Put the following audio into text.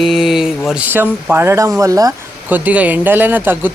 ఈ వర్షం పడడం వల్ల కొద్దిగా ఎండలైనా.